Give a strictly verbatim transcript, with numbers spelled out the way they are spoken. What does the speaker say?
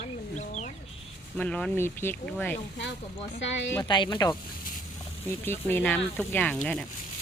มันร้อน มันร้อนมีพริกด้วย รองเท้ากับบอไซ บัวไตมันดอก มีพริกมีน้ำทุกอย่างเลยนะ